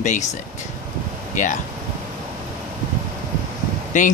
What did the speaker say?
Basic. Yeah. Thanks.